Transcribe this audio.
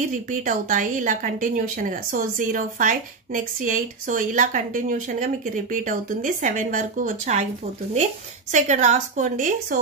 Repeat అవుతాయి ఇలా కంటిన్యూషన్గా. So 0 5 next 8, so ఇలా కంటిన్యూషన్గా మీకు రిపీట్ అవుతుంది. 7 వరకు వచ్చి ఆగిపోతుంది. సో ఇక్కడ రాసుకోండి. సో